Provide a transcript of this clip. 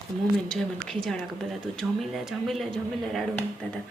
મમ્મીને જય મને ખીજાણા કે પેલા તું જમી લે, જમી લે, જમી લે, રાડું નાખતા હતા.